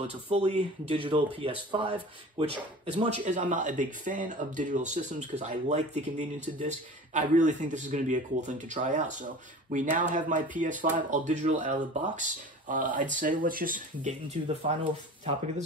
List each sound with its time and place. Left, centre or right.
0.0 s speech: right